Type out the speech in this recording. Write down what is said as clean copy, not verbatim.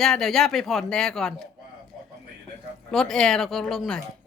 ย่าเดี๋ยวย่าไปผ่อนแอร์ก่อน ลดแอร์เราก็ลงหน่อย